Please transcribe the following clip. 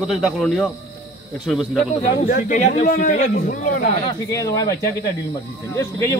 যেটা করণীয় 100 চিন্তা করতে। শিখাইয়া শিখাইয়া দিছে, শিখাইয়া তোমার বাচ্চা কেটা ডিল মারিছে। শিখাইয়া।